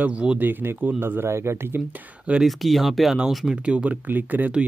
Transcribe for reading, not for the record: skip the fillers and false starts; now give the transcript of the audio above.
वो देखने को नजर आएगा, ठीक है। अगर इसकी यहाँ पे अनाउंसमेंट के ऊपर क्लिक करें तो।